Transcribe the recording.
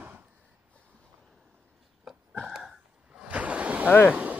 A ver.